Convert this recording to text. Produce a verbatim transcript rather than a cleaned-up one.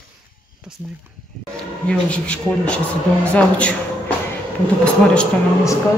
Посмотрим. Я уже в школе, сейчас иду к завучу. Пойду посмотрю, что она мне скажет.